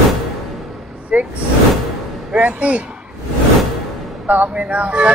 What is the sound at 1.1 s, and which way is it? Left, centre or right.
Speech, right.